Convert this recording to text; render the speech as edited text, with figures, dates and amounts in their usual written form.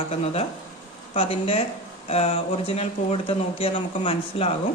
ഉണ്ടാക്കുന്നത്. അപ്പം അതിന്റെ ഒറിജിനൽ പൂവെടുത്ത് നോക്കിയാൽ നമുക്ക് മനസ്സിലാകും.